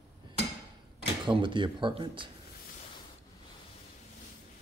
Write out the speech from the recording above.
Will come with the apartment.